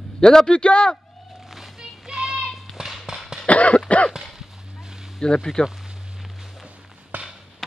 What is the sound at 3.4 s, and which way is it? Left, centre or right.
Cough, left.